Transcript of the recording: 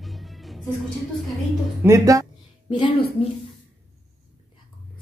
Se escuchan tus carritos. ¿Neta? Míralos, mira.